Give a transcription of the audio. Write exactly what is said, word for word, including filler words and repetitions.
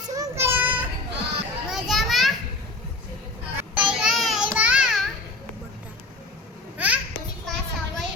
શું કરો? મજામાં? કઈ ગયા આવ્યા? હા, પાછા.